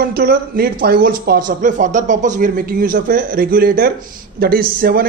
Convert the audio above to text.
Controller need 5 volts power supply. For that purpose we are making use of a regulator, that is 7.